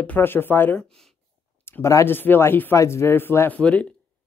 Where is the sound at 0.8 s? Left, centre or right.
Centre.